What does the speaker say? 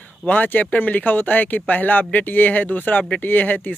वहाँ चैप्टर में लिखा होता है कि पहला अपडेट ये है, दूसरा अपडेट ये है, तीसरा।